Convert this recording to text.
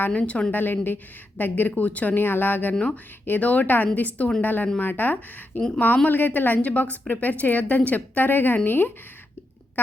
నుంచి ఉండాలండి, దగ్గర కూర్చొని అలాగను ఏదో ఒకటి అందిస్తూ ఉండాలన్నమాట. మామూలుగా అయితే lunch box prepare చేయొద్దని చెప్తారే కానీ.